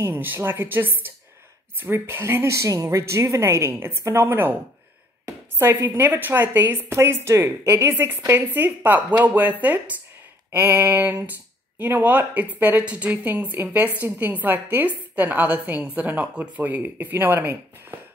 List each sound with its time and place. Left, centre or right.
0.0 s a woman's voice: right
5.6 s a woman's voice: right
7.9 s a woman's voice: right
10.5 s a woman's voice: right